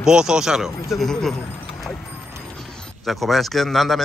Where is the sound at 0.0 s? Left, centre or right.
Centre.